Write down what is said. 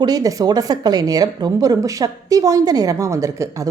இந்த சோடசக்கலை நேரம் ரொம்ப ரொம்ப சக்தி வாய்ந்த நேரமாக வந்திருக்கு.